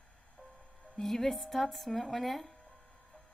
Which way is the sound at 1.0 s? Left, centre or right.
Centre.